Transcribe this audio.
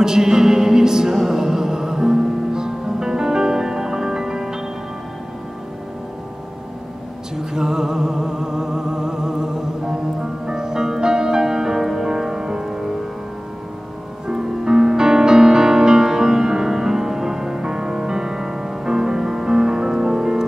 Jesus to come.